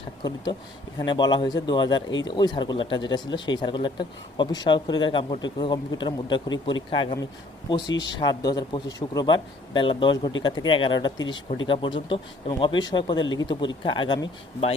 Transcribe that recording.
স্বাক্ষরিত। এখানে বলা হয়েছে 2000 এই ওই সার্কুলারটা যেটা ছিল সেই সার্কুলারটা অফিস সহায়ক খরিদার কম্পিউটার মুদ্রাক্ষরিক পরীক্ষা আগামী 25/7/2025 শুক্রবার বেলা 10 ঘটিকা থেকে 11টা 30 ঘটিকা পর্যন্ত এবং অফিস সহায়ক পদের লিখিত পরীক্ষা আগামী